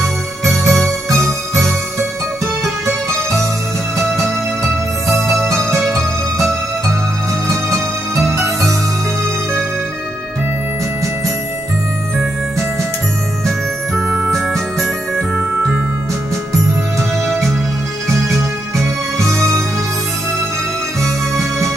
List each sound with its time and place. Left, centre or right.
0.5 s music: centre
1.5 s music: right
3.1 s music: right
5.6 s music: centre
8.3 s music: right
13.9 s music: centre